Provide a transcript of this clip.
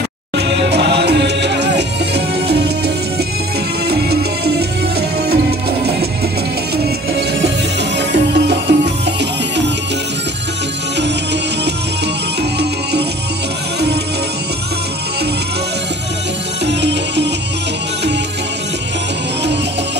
(no speech)